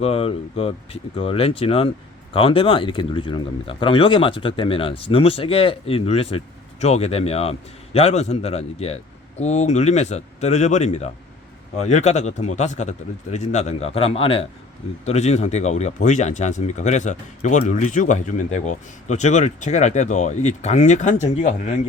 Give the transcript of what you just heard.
렌치는 가운데만 이렇게 눌러주는 겁니다. 그럼 여기만 접촉되면은 너무 세게 눌려서 조게 되면 얇은 선들은 이게 꾹 눌리면서 떨어져 버립니다. 10가닥 같으면 5가닥 떨어진다든가, 그럼 안에 떨어진 상태가 우리가 보이지 않지 않습니까? 그래서 요거를 눌리주고 해주면 되고, 또 저거를 체결할 때도 이게 강력한 전기가 흐르는 게.